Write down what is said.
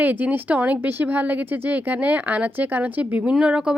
এই জিনিসটা অনেক বেশি ভালো লেগেছে যে এখানে আনাচে কানাচে বিভিন্ন রকম।